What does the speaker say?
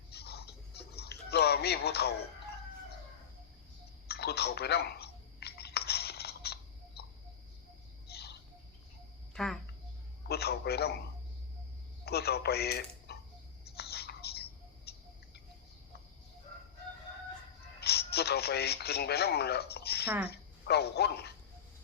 แล้วมีผู้เฒ่า ผู้เฒ่าไปนำ ค่ะ ผู้เฒ่าไปนำ ผู้เฒ่าไป ผู้เฒ่าไปขึ้นไปนำละ ค่ะ เก้าคน